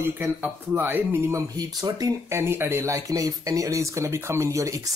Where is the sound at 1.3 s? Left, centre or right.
Right.